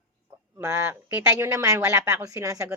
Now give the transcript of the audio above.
Makita nyo naman, wala pa akong sinasagot.